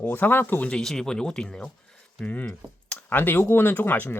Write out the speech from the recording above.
오, 사관학교 문제 22번 요것도 있네요. 아, 근데 요거는 조금 아쉽네요.